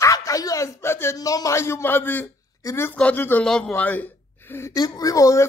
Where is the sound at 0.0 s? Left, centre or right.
Left.